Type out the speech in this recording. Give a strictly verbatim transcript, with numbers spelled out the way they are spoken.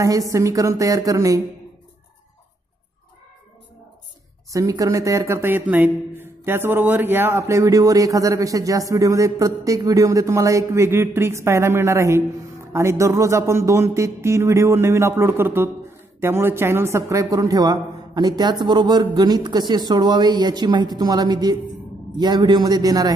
आहे समीकरण तयार करणे. समीकरणे तयार करता येत नाहीत. त्याचबरोबर या आपल्या व्हिडिओवर एक हजारापेक्षा जास्त व्हिडिओमध्ये प्रत्येक व्हिडिओमध्ये तुम्हाला एक वेगळी ट्रिक्स पाहायला मिळणार आहे आणि दररोज आपण दोन ते तीन व्हिडिओ नवीन अपलोड करतो, त्यामुळे चॅनल सबस्क्राईब करून ठेवा. आणि त्याचबरोबर गणित कसे सोडवावे याची माहिती तुम्हाला मी दे या व्हिडिओमध्ये देणार आहे.